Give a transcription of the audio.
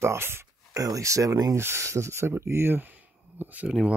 Stuff. Early 70s. Does it say what year? 71.